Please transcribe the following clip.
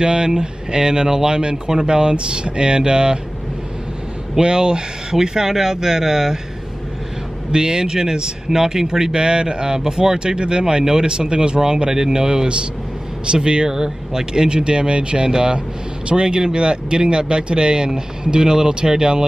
Done and an alignment and corner balance, and well, we found out that the engine is knocking pretty bad. Before I took it to them, I noticed something was wrong, but I didn't know it was severe, like engine damage, and so we're gonna get getting that back today and doing a little tear down.